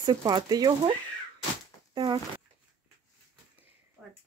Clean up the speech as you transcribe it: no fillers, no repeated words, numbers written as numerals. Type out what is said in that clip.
Сипати його. Так.